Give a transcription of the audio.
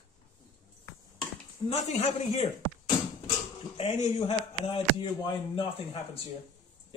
Nothing happening here. Do any of you have an idea why nothing happens here?